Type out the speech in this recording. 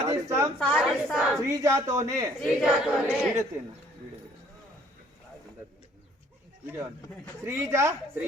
సాధిస్తాం శ్రీజాతోనే. Video తీయన్న, video Sreeja.